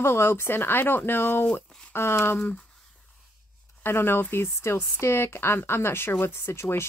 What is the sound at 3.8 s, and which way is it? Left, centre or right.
Speech, left.